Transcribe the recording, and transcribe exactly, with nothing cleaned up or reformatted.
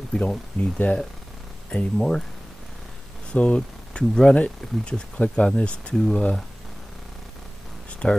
We don't need that anymore. So to run it, we just click on this to uh, start.